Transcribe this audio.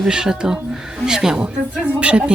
Wyższe, to śmiało. Przepiękne.